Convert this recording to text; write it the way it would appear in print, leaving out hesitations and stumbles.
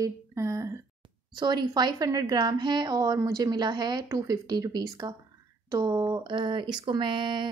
Sorry 500 ग्राम है और मुझे मिला है 250 रुपीज़ का। तो इसको मैं